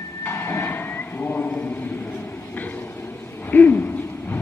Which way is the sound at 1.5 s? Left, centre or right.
Left.